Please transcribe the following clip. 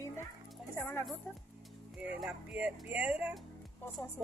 Linda. ¿Cómo se llama la ruta? La piedra. Pozo Azul.